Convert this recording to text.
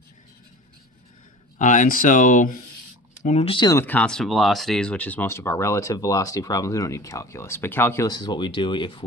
And so when we're just dealing with constant velocities, which is most of our relative velocity problems, we don't need calculus. But calculus is what we do if